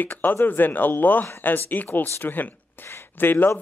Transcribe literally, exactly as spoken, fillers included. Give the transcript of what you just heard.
Other than Allah as equals to Him. They love